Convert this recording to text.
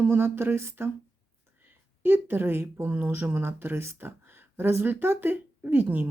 На 300 і 3 помножимо на 300. Результати віднімемо.